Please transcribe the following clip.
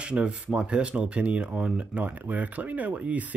Of my personal opinion on Night Network. Let me know what you think.